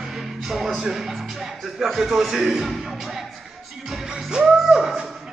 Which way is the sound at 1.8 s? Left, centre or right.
Centre.